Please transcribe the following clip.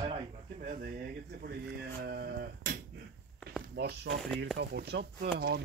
Jeg regna ikke med det egentlig, fordi mars og april kan fortsatt ha.